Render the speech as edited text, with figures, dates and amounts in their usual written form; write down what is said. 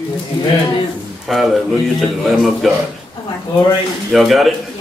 Amen. Hallelujah to the Lamb of God. Glory. Y'all got it?